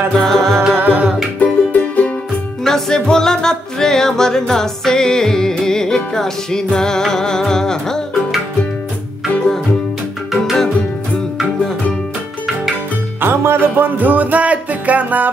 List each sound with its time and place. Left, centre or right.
0.2 s music: centre
0.7 s music: right
1.4 s music: left
2.6 s music: centre
10.3 s music: centre
13.2 s music: right